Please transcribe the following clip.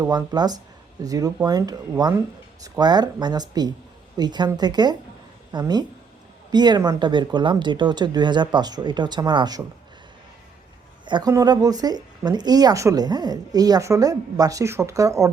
1 plus 0.1 square minus P, ওইখান থেকে আমি পি এর মানটা বের করলাম, যেটা হচ্ছে 2500। এটা হচ্ছে আমার আসল। এখন ওরা বলছে মানে এই আসলে, হ্যাঁ, এই আসলে বার্ষিক শতকরা।